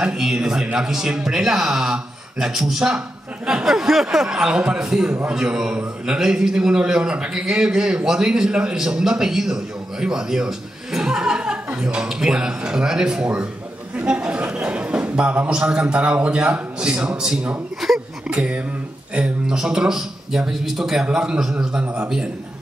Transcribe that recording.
Y decían, aquí siempre la chusa. Algo parecido. Vamos. Yo, no le decís ninguno Leonor, ¿qué? Wadling es el segundo apellido. Yo, ahí va, Dios. Yo, mira, Rare Fall. Va, vamos a cantar algo ya. Sí, ¿no? Sí, ¿no? Que nosotros ya habéis visto que hablar no se nos da nada bien.